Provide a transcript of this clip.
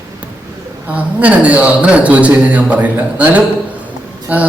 അങ്ങനെ ചോദിച്ചു കഴിഞ്ഞാൽ ഞാൻ പറയില്ല. എന്നാലും.